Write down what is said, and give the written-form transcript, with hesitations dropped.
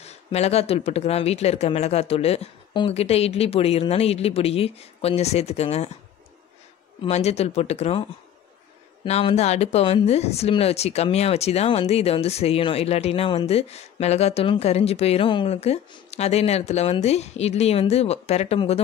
மிளகாத்தூள் போட்டுக்கிறோம். வீட்டில் இருக்க மிளகாத்தூள். உங்ககிட்ட இட்லி பொடி இருந்தாலும் இட்லி பொடி கொஞ்சம் சேர்த்துக்கோங்க. மஞ்சத்தூள் போட்டுக்கிறோம். நான் வந்து அடுப்பை வந்து ஸ்லிம்மில் வச்சு கம்மியாக வச்சு தான் வந்து இதை வந்து செய்யணும். இல்லாட்டினா வந்து மிளகாத்தூளும் கரிஞ்சு போயிடும் உங்களுக்கு. அதே நேரத்தில் வந்து இட்லி வந்து பெரட்டும் போது.